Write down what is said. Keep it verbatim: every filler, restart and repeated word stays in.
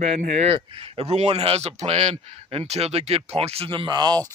Men here. Everyone has a plan until they get punched in the mouth.